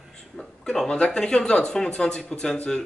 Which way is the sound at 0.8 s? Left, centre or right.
Centre.